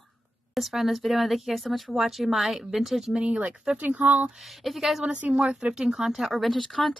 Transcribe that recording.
This far in this video, and thank you guys so much for watching my vintage mini like thrifting haul. If you guys want to see more thrifting content or vintage content,